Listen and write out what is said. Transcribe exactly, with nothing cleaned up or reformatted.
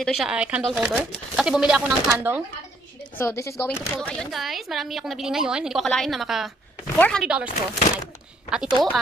Ito siya ay candle holder. Kasi bumili ako ng candle. So, this is going to So, ayun guys, marami akong nabili ngayon. Hindi ko akalain na maka four hundred dollars ko tonight. At ito,